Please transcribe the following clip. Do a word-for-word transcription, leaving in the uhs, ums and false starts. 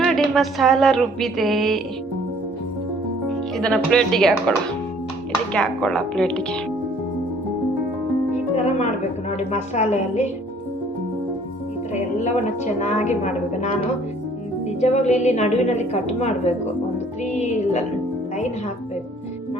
ನೋಡಿ, ಮಸಾಲ ರುಬ್ಬಿದೆ. ಇದನ್ನು ಪ್ಲೇಟಿಗೆ ಹಾಕೊಳ್ಳ, ಇದಕ್ಕೆ ಹಾಕೊಳ್ಳ ಪ್ಲೇಟಿಗೆ. ಈ ಥರ ಮಾಡಬೇಕು ನೋಡಿ, ಮಸಾಲೆಯಲ್ಲಿ ಈ ಥರ ಎಲ್ಲವನ್ನು ಚೆನ್ನಾಗಿ ಮಾಡಬೇಕು. ನಾನು ನಿಜವಾಗ್ಲೂ ಇಲ್ಲಿ ನಡುವಿನಲ್ಲಿ ಕಟ್ ಮಾಡಬೇಕು, ಒಂದು ತ್ರೀ ಲೈನ್ ಹಾಕಬೇಕು.